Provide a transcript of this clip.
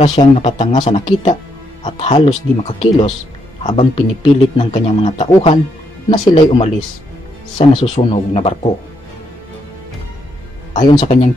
Siyang napatanga sa nakita at halos di makakilos habang pinipilit ng kanyang mga tauhan na sila'y umalis sa nasusunog na barko. Ayon sa kanyang